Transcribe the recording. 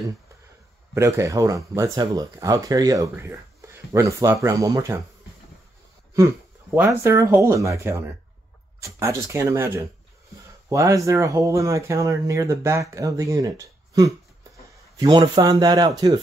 But okay, hold on. Let's have a look. I'll carry you over here. We're going to flop around one more time. Why is there a hole in my counter? I just can't imagine. Why is there a hole in my counter near the back of the unit? If you want to find that out too, if